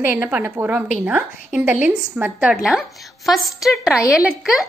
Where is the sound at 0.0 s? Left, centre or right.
Right.